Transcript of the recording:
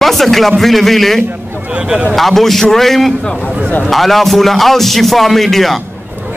Mombasa Club vile vile Abu Shuraim, alafu na Al Shifa Media.